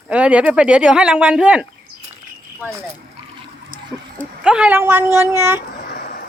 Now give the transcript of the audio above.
เออเดี๋ยวไปเดี๋ยวให้รางวัลเพื่อน วันเลย ก็ให้รางวัลเงินไง